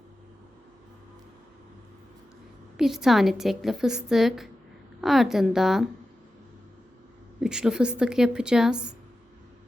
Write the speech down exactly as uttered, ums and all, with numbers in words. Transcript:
Bir tane tekli fıstık, ardından üçlü fıstık yapacağız.